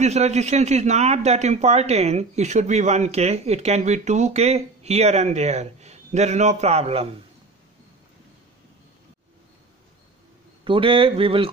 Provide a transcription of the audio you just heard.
This resistance is not that important. It should be 1K. It can be 2K here and there. There is no problem. Today we will